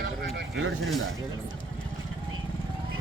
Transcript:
Railway ಸ್ಟೇಷನಿಂದ.